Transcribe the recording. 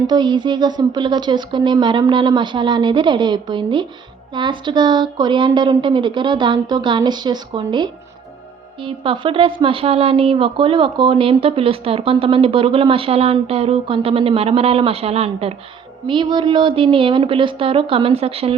ఎంతో ఈజీగా సింపుల్గా చేసుకునే మరమరాల మసాలా అనేది రెడీ అయిపోయింది. లాస్ట్గా కొరియాండర్ ఉంటే మీ దగ్గర దాంతో గార్నిష్ చేసుకోండి. ఈ పఫ్డ్ రైస్ మసాలాని ఒక్కోళ్ళు ఒక్కో నేమ్తో పిలుస్తారు. కొంతమంది బొరుగుల మసాలా అంటారు, కొంతమంది మరమరాల మసాలా అంటారు. మీ ఊర్లో దీన్ని ఏమని పిలుస్తారో కమెంట్ సెక్షన్లో.